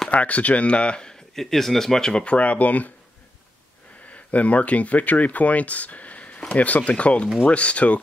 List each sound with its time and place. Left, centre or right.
0.1 s speech: left
1.3 s speech: centre
2.2 s speech: left
4.1 s speech: left